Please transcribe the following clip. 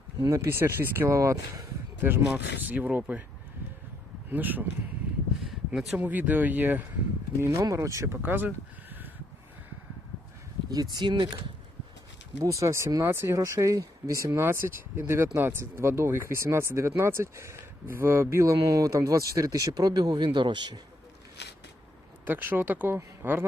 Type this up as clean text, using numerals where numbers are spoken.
На 56 кВт, теж Maxus з Європи. Ну що, на цьому відео є мій номер, от ще показую. Є цінник буса 17 грошей, 18 і 19. Два довгих 18-19. В білому там 24 тисячі пробігу, він дорожчий. Так що отако, гарно.